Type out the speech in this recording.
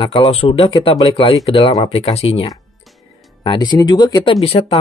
Nah, kalau sudah kita balik lagi ke dalam aplikasinya. Nah, di sini juga kita bisa